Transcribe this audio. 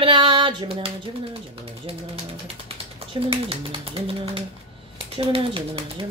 Gemini, Gemini, Gemini, Gemini, Gemini, Gemini, Gemini, Gemini, Gemini, Gemini, Gemini.